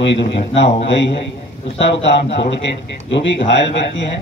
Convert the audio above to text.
कोई दुर्घटना हो गई है तो सब काम छोड़ के जो भी घायल व्यक्ति हैं।